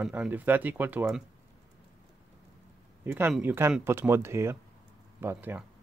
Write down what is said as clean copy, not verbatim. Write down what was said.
And if that equal to 1, you can put mod here, but yeah.